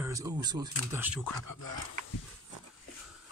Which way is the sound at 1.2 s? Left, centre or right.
Left.